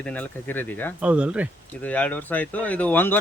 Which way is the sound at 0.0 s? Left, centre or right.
Centre.